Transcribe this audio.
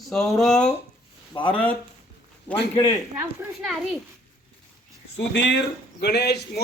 Saurav Bharat Wankhede. Ramakrishna Hari. Sudhir Ganesh.